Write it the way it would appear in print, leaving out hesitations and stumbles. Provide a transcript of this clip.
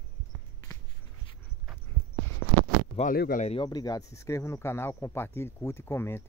Valeu, galera, e obrigado. Se inscreva no canal, compartilhe, curte e comente.